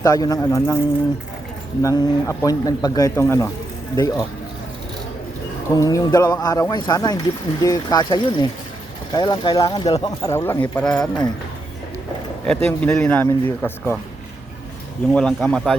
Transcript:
Tayo ng appointment pag ganitong day off. Kung yung 2 araw ngayon, sana hindi kasya yun eh. Kaya lang kailangan 2 araw lang eh para ano eh. Ito yung binili namin dito Costco. Yung walang kamatayan.